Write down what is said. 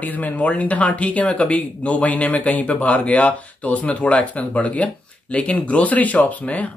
में इन्वॉल्व नहीं था। हाँ ठीक है, मैं कभी 2 महीने में कहीं पे बाहर गया तो उसमें थोड़ा एक्सपेंस बढ़ गया, लेकिन ग्रोसरी शॉप्स में।